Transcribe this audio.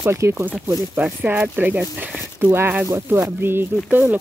Cualquier cosa puede pasar, traigas tu agua, tu abrigo y todo lo.